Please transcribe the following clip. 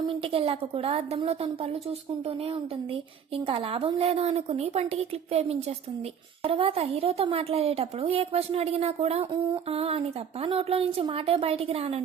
ఇంటికి వెళ్ళాక కూడా అద్దంలో తన పళ్ళు చూసుకుంటూనే ఉంటుంది. ఇంకా లాభం లేదు అనుకుని పంటికి క్లిప్ వేపించేస్తుంది. తర్వాత హీరోతో మాట్లాడేటప్పుడు ఏ క్వశ్చన్ అడిగినా కూడా ఊ ఆ అని తప్ప నోట్లో నుంచి మాటే బయటికి రానంటుంది.